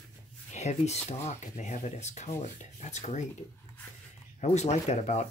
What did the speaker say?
Heavy stock, and they have it as colored. That's great. I always like that about